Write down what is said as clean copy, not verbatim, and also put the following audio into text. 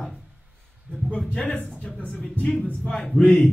The book of Genesis, chapter 17, verse 5. Read.